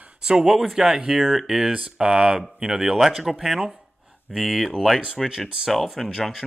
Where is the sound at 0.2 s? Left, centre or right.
Centre.